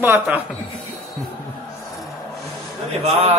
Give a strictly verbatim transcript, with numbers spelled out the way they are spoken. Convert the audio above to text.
Mata. Va.